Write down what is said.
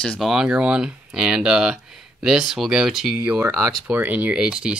This is the longer one, and this will go to your aux port in your HD